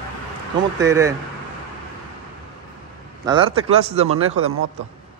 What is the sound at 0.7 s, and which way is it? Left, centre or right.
Speech, centre.